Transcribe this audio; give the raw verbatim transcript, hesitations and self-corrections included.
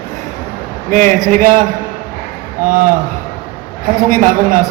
네, 제가 아, 방송에 나가고 나서.